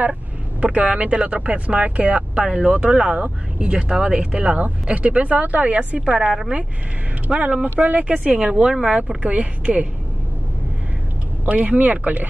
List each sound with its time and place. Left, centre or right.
0.7 s speech: right; by 3.2 s centre
3.2 s speech: right
4.9 s a woman's voice: right; by 6.5 s centre
7.2 s a woman's voice: right
8.3 s speech: centre
9.2 s a woman's voice: right
11.4 s a woman's voice: right